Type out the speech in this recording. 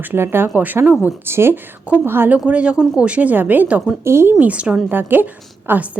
মশলাটা কষানো হচ্ছে, খুব ভালো করে যখন কষে যাবে তখন এই মিশ্রণটাকে আস্তে